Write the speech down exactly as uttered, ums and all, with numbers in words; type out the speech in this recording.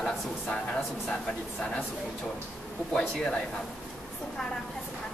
หลักสูตรสาธารณสุขศาสตร์บัณฑิตสาธารณสุขชุมชน ผู้ป่วยชื่ออะไรครับ สุภารักษ์แพทย์สุภา